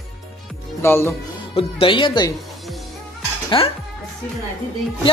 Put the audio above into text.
डाल दो। दही है, दही है? लस्सी बनाई थी, दही।